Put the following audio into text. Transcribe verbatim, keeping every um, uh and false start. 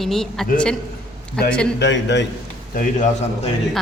ഇനി അച്ഛൻ അച്ഛൻ ഡൈ ഡൈ തൈര്, ആസാം തൈര്.